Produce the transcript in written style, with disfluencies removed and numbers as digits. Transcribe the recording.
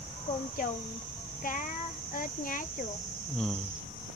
Côn trùng, cá, ếch, nhái, chuột. Ừ.